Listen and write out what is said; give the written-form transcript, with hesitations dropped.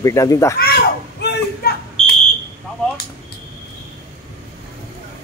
Việt Nam chúng ta.